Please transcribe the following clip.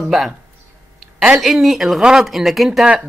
بقى؟ قال اني الغرض انك انت.